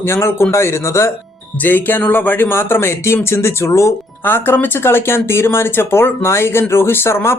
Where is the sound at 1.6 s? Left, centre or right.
Left.